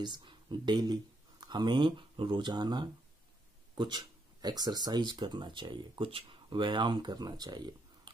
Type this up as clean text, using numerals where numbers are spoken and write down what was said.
Daily. हमें रोजाना कुछ एक्सरसाइज करना चाहिए, कुछ व्यायाम करना चाहिए।